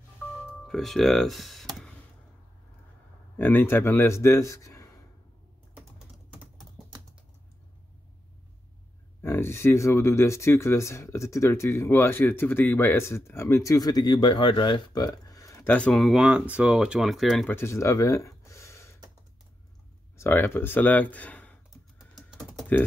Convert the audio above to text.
Push yes. And then you type in list disk. And as you see, so we'll do this too, because that's a 232, well, actually a 250 gigabyte, I mean 250 gigabyte hard drive, but that's the one we want. So what you want to clear any partitions of it. Sorry, I put select.